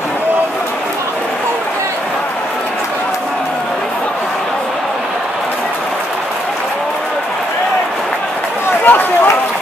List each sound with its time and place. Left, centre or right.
8.8 s speech: left